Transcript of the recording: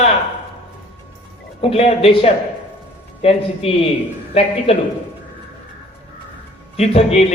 कुठल्या देशात त्यांची ती प्रॅक्टिकल होती, तिथं गेले.